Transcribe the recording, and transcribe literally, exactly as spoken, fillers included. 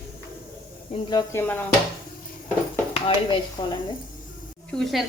ఇందులోకి మనం ఆయిల్ వేసుకోవాలండి. చూసారు.